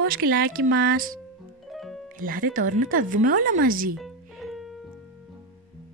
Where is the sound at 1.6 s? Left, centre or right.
Centre.